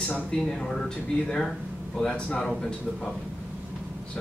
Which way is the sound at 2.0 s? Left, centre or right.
Centre.